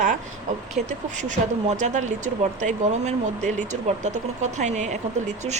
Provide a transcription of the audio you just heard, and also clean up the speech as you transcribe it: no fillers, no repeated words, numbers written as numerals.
খেতে খুব সুস্বাদু, মজাদার লিচুর ভর্তা। এই গরমের মধ্যে লিচুর ভর্তা তো কোনো কথাই নেই। এখন তো লিচুর।